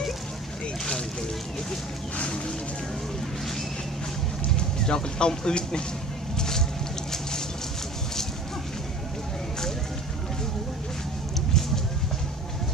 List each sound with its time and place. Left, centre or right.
4.6 s speech: left
6.3 s vehicle: left